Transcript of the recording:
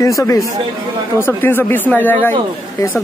320, तो सब 320 में आ जाएगा। ये सब।